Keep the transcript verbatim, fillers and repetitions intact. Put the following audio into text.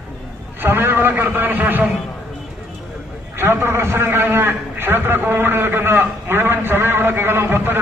ചമയവിളക്കെടുത്തതിനു ശേഷം ക്ഷേത്ര ദർശനം കഴിഞ്ഞ് ക്ഷേത്ര കോമ്പൗണ്ടിൽ നിൽക്കുന്ന മുഴുവൻ ചമയവിളക്കുകളും.